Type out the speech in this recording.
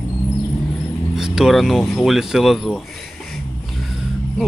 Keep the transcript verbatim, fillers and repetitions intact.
В сторону улицы Лазо. Ну,